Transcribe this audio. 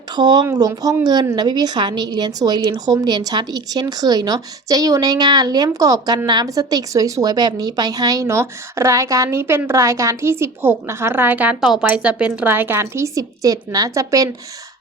ทองหลวงพ่อเงินนะพี่ๆขานี่เหรียญสวยเหรียญคมเหรียญชัดอีกเช่นเคยเนาะจะอยู่ในงานเลี่ยมกรอบกันน้ำพลาสติกสวยๆแบบนี้ไปให้เนาะรายการนี้เป็นรายการที่ 16 นะคะ รายการต่อไปจะเป็นรายการที่ 17 นะจะเป็น